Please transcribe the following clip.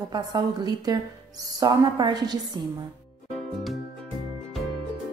Vou passar o glitter só na parte de cima.